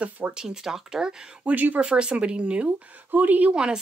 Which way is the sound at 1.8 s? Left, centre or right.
Right.